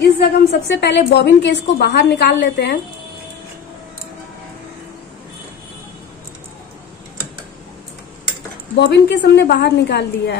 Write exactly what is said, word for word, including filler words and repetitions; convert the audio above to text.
इस जगह हम सबसे पहले बॉबिन केस को बाहर निकाल लेते हैं। बॉबिन केस हमने बाहर निकाल लिया है।